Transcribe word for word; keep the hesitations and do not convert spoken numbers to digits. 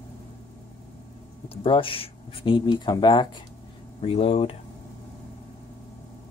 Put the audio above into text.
With the brush, if need be, come back, reload.